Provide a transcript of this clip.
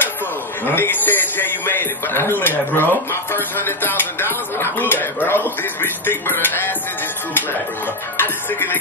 For? Nigga said, Jay, you made it, but I knew that, bro. My first $100,000, I blew that, bro. This bitch thick, but her ass is just too flat, bro. I just took a